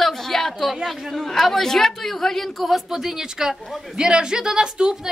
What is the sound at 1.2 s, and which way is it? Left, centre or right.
A woman's voice, centre.